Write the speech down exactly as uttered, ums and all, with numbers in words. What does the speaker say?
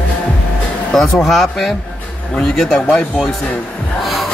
That's what happened when you get the white boys in.